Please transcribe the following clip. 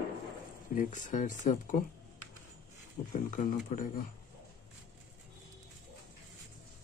एक साइड से आपको ओपन करना पड़ेगा।